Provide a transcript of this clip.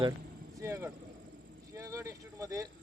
सिंहगड इन्स्टिट्यूटमध्ये.